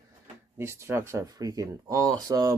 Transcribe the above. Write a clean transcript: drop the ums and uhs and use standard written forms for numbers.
These trucks are freaking awesome.